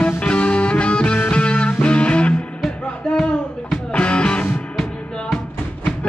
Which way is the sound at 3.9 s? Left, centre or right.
Left.